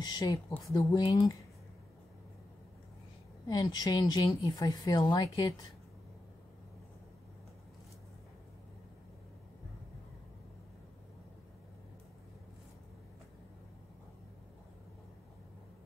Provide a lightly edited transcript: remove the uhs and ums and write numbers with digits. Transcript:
Shape of the wing and changing if I feel like it.